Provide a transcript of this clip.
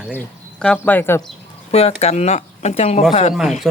เลย กลับไปกับเพื่อกันเนาะมันจังบ่พลาด ส่วนมาก